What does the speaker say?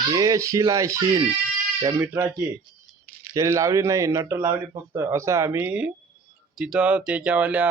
हे शील आहे, शील त्या मीटराची. त्याला लावली नाही, नट लावली फक्त. असं आम्ही तिथं त्याच्यावाल्या.